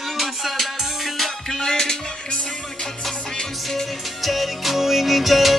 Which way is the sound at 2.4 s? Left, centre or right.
Centre.